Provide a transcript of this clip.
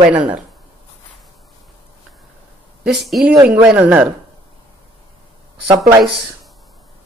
Nerve. This ilioinguinal nerve supplies